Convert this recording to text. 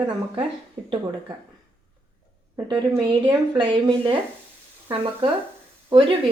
നമുക്ക് ഇട്ട് കൊടുക്കാം. എന്നിട്ടൊരു മീഡിയം ഫ്ലെയിമിൽ നമുക്ക് ഒരു